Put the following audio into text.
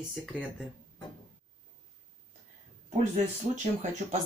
Секреты. Пользуясь случаем, хочу